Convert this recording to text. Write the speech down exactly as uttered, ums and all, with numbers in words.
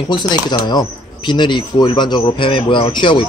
Corn snake잖아요. 비늘이 있고 일반적으로 뱀의 모양을 취하고 있고.